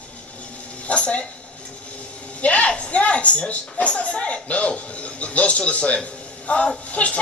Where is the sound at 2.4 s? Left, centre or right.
Left.